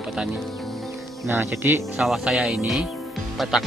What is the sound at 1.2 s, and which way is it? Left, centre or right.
Speech, right.